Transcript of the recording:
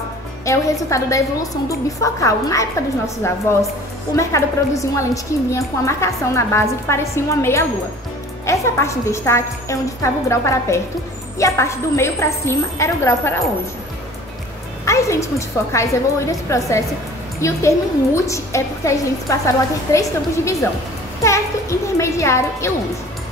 É o resultado da evolução do bifocal. Na época dos nossos avós, o mercado produzia uma lente que vinha com uma marcação na base que parecia uma meia-lua. Essa parte em destaque é onde ficava o grau para perto e a parte do meio para cima era o grau para longe. As lentes multifocais evoluíram esse processo e o termo multi é porque as lentes passaram a ter três campos de visão: perto, intermediário e longe.